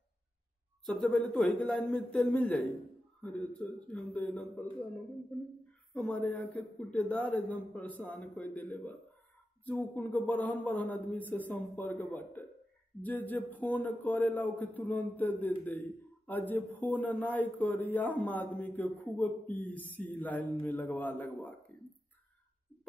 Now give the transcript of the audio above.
सबसे पहले तो ही के लाइन में तेल मिल जाई। अरे चाची, हम तो एकदम परेशान हो गए बानी। हमारे यहाँ के कुटेदार एकदम परेशान कर देले बा। जो कुल के बरहन बरहन आदमी से संपर्क बाटे, जे जे फोन करेला ओके तुरंत दे देई, आ जे फोन नाई करी आम आदमी के खूब पीसी लाइन में लगवा लगवा के।